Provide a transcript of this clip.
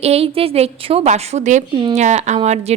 এই যে দেখছো বাসুদেব, আমার যে।